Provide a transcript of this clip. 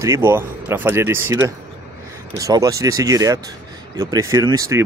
Estribo, ó, pra fazer a descida. O pessoal gosta de descer direto, eu prefiro no estribo.